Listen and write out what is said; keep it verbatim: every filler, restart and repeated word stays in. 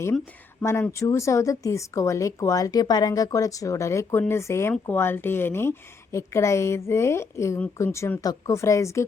మనం చూసి అయితే తీసుకోవాలి. క్వాలిటీ పరంగా కూడా చూడాలి. కొన్ని సేమ్ క్వాలిటీ అని ఇక్కడ అయితే కొంచెం తక్కువ ప్రైస్కి.